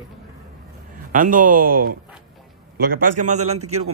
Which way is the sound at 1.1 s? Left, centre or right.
Right.